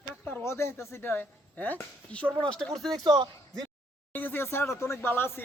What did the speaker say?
Doctor ও দেখাইতেছে এটা, হ্যাঁ কি সর্বনাশটা করছে দেখছো? যে গেছে স্যারটা তো অনেক ভালো আছে।